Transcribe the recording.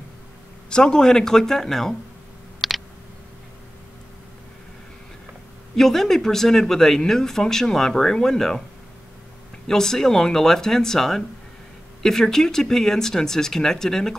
So I'll go ahead and click that now. You'll then be presented with a new function library window. You'll see along the left-hand side, if your QTP instance is connected in a